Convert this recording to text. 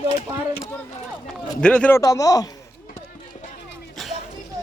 ধীরে ধীরে ওঠামো।